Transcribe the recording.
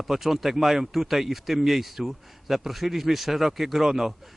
Początek mają tutaj i w tym miejscu. Zaprosiliśmy szerokie grono.